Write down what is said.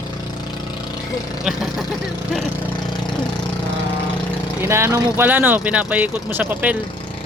Inaano mo pala no, pinapaikot mo sa papel.